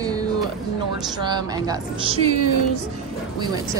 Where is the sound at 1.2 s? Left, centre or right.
Centre.